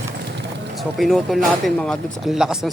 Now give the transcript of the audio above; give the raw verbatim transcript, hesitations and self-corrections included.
So pinutol natin mga dudes, ang lakas ng